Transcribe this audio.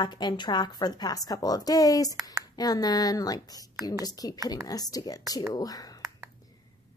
And track for the past couple of days. And then like you can just keep hitting this to get to.